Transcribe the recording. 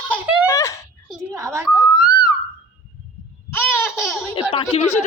আবার। পাখি।